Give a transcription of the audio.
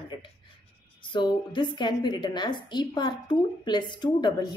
So this can be written as e power 2 plus 2w.